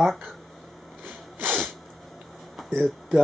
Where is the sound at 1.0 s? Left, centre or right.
Right.